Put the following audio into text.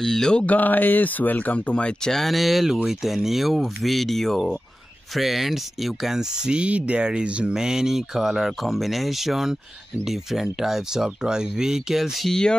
Hello guys, welcome to my channel with a new video. Friends, you can see there is many color combination, different types of toy vehicles here.